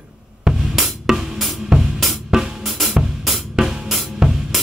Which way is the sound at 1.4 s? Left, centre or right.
Centre.